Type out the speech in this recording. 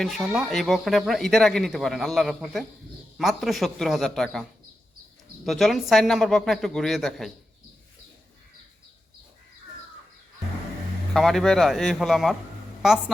ইনশাল্লাহ এই বকনাটি আপনারা ঈদের আগে নিতে পারেন আল্লাহর রহমতে, মাত্র 70,000 টাকা। তো চলেন 4 নাম্বার বকনা একটু ঘুরিয়ে দেখাই। খামারি ভাইরা, এই হলো আমার 5।